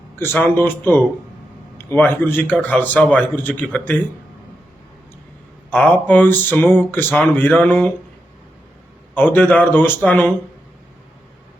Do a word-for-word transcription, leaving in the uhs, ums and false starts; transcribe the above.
کسان دوستو، واہگرو جی کا خالصہ، واہگرو جی کی فتح۔ آپ سموہ کسان ویراں نوں، عہدیدار دوستاں نوں۔